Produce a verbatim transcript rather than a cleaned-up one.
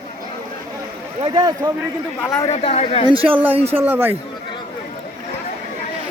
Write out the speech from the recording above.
ছবিটি কিন্তু ভালো করে দেখাইবেন। ইনশাল্লাহ ইনশাল্লাহ ভাই।